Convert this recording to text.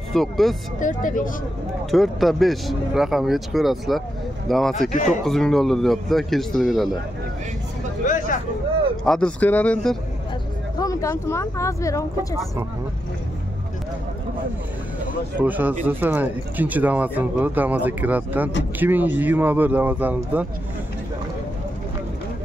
9 4 5. 4 5 raqamiga chiqaverasizlar. Damas 2 9000 dollar deyapti, kelishtirib beradilar. Adres qayerda, orientir? Romitan tuman, Hazberon ko'chasi. Xo'sh, aziz do'stlar, ikkinchi Damasimiz bor. Damas 2 Raddan 2021 Damaslarimizdan.